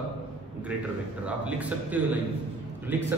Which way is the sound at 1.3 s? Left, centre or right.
Centre.